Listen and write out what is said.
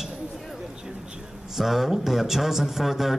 So they have chosen for their